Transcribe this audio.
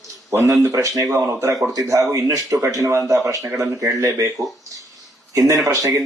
ಒಂದೊಂದು ಪ್ರಶ್ನೆಗೂ ಅವನು ಉತ್ತರ ಕೊಡ್ತಿದ್ದ ಹಾಗೂ ಇನ್ನಷ್ಟು ಕಠಿಣವಾದಂತಹ ಪ್ರಶ್ನೆಗಳನ್ನು ಕೇಳಲೇಬೇಕು. ಹಿಂದಿನ ಪ್ರಶ್ನೆಗಿಂತ.